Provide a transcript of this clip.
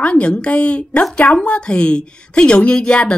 Những cái đất trống á, thì thí dụ như gia đình.